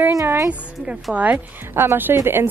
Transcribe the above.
Very nice. I'm gonna fly. I'll show you the inside.